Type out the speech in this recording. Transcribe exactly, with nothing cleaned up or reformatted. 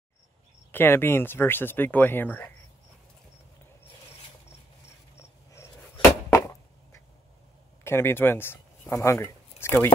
Can of beans versus big boy hammer. Can of beans wins. I'm hungry. Let's go eat.